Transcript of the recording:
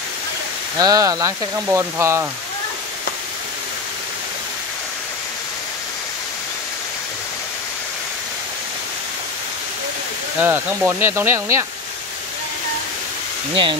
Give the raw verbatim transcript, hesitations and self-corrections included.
เออล้างแค่ข้างบนพอ เออข้างบนเนี่ยตรงเนี้ยตรงเนี้ย เนี่ย